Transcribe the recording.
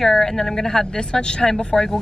And then I'm gonna have this much time before I go